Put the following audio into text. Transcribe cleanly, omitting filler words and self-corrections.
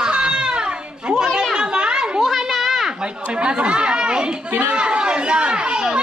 Kuha na! Kuha na! May plano kasi ako. Kinang.